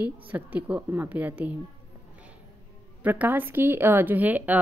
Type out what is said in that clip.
शक्ति को मापी जाती है। प्रकाश की जो है।